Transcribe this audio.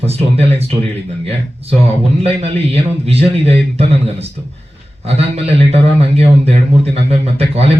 First ಒಂದೇ line story ಹೇಳಿದ್ ನನಗೆ. ಸೊ ಒಂದ್ ಲೈನ್ ಅಲ್ಲಿ ಏನೋ ಒಂದು ವಿಷನ್ ಇದೆ ಅಂತ ನನ್ಗನ್ನಿಸ್ತು. ಅದಾದ್ಮೇಲೆ ಲೇಟರ್ ಆನ್ ಹಂಗೆ ಒಂದ್ 2-3 ದಿನ ಆದ್ಮೇಲೆ ಮತ್ತೆ ಕಾಲೇ.